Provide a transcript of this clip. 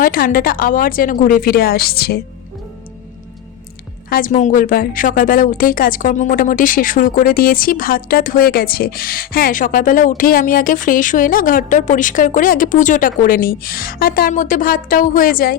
হয় ঠান্ডাটা আবার যেন ঘুরে ফিরে আসছে। আজ মঙ্গলবার, সকালবেলা উঠেই কাজকর্ম মোটামুটি শুরু করে দিয়েছি। ভাত টাত হয়ে গেছে। হ্যাঁ, সকালবেলা উঠেই আমি আগে ফ্রেশ হয়ে না ঘরটার পরিষ্কার করে আগে পুজোটা করে নিই, আর তার মধ্যে ভাতটাও হয়ে যায়।